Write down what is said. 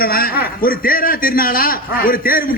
ஒரு தேரா திருநாளா ஒரு தேர்.